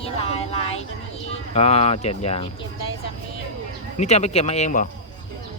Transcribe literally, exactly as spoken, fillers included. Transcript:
มีหลายลายก็มีอีก อ่าเจ็ดอย่าง เก็บได้จำนี้ นี่จะไปเก็บมาเองบ่?